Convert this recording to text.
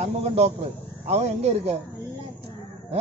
Shanmugam doctor அவன் எங்கே இருக்க?